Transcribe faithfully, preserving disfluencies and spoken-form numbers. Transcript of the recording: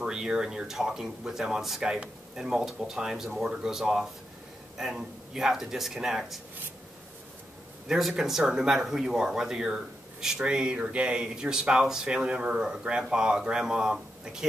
For a year and you're talking with them on Skype, and multiple times a mortar goes off and you have to disconnect, there's a concern no matter who you are, whether you're straight or gay, if your spouse, family member, a grandpa, a grandma, a kid.